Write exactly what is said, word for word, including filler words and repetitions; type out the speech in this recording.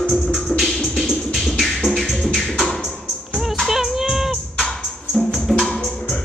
Christian, ja!